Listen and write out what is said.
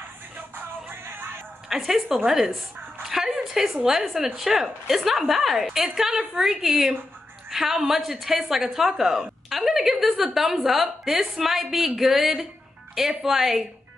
I taste the lettuce. How do you taste lettuce in a chip? It's not bad. It's kind of freaky how much it tastes like a taco. I'm gonna give this a thumbs up. This might be good if like